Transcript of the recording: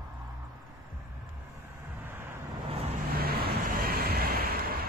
(no speech)